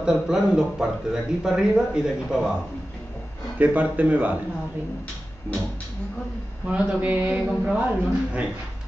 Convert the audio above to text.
El plano en dos partes, de aquí para arriba y de aquí para abajo. ¿Qué parte me vale? Arriba. No. Bueno, tengo que comprobarlo. Sí.